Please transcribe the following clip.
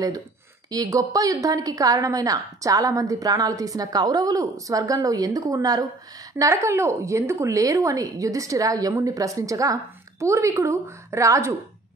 లేదు. ఈ గొప్ప యుద్ధానికి కారణమైన చాలామంది ప్రాణాలు తీసిన కౌరవులు స్వర్గంలో ఎందుకు ఉన్నారు, నరకంలో ఎందుకు లేరు అని యుధిష్ఠిర యముణ్ణి ప్రశ్నించగా, పూర్వీకుడు రాజు